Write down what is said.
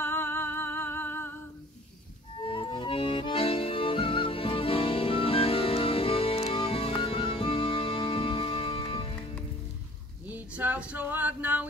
Itsasoak nau.